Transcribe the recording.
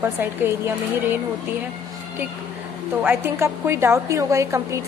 ऊपर साइड के एरिया में ही रेन होती है, ठीक। तो I think अब कोई डाउट नहीं होगा ये कंप्लीट।